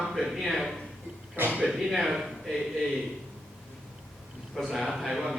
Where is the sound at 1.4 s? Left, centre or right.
Right.